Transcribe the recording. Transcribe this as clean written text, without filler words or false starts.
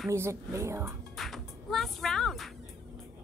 Music video. Last round.